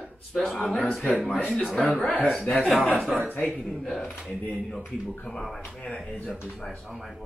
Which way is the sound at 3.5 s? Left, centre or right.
Centre.